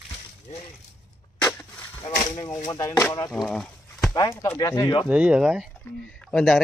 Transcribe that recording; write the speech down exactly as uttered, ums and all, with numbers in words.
Kalau ini ngomong tadi ngono tuh. Heeh. Kae tok biasa ya. Lah iya kae. Hmm. Oh, ndang.